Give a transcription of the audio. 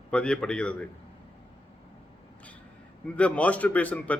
பதியப்படுகிறது. இந்த மாஸ்டர்பேஷன்.